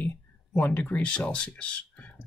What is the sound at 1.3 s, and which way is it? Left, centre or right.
Speech, centre.